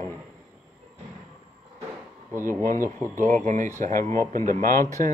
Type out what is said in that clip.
Was a wonderful dog when I used to have him up in the mountains.